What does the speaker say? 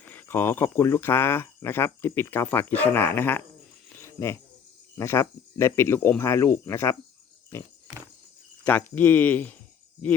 ขอขอบคุณลูกค้านะครับ ที่ปิดกาฝากกฤษณานะฮะ เนี่ย นะครับ ได้ปิดลูกอม 5 ลูกนะครับ นี่ จาก